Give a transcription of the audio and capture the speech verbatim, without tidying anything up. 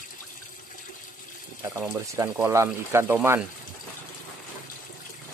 Kita akan membersihkan kolam ikan toman.